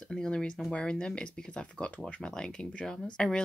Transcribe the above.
And the only reason I'm wearing them is because I forgot to wash my Lion King pajamas. I really